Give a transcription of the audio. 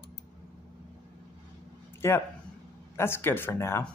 Yep, that's good for now.